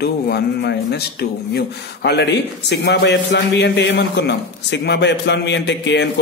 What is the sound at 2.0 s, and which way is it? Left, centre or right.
A man's voice, left.